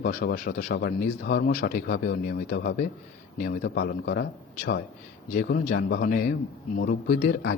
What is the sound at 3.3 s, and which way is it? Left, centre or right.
Speech, left.